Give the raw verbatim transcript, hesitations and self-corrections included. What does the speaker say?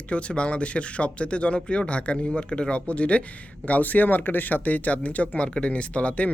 হচ্ছে বাংলাদেশের সবচাইতে জনপ্রিয় ঢাকা নিউ মার্কেটের অপোজিটে গাউসিয়া মার্কেটের সাথে চাঁদনি চক মার্কেটের নিচতলাতে।